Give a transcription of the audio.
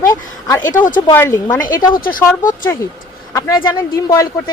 আর এটা হচ্ছে বয়েলিং, মানে এটা হচ্ছে সর্বোচ্চ হিট। আপনারা জানেন ডিম বয়েল করতে।